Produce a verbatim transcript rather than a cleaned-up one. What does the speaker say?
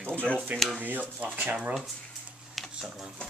Don't middle finger me off camera. Set one.